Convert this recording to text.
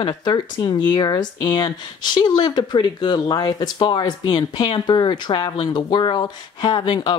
Or 13 years, and she lived a pretty good life as far as being pampered, traveling the world, having a